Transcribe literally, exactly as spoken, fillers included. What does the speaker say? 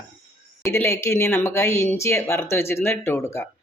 ഇതിലേക്ക് ഇനി നമുക്ക് ഇഞ്ചി വറുത്ത് വെച്ചിരുന്ന് ഇട്ട് കൊടുക്കാം.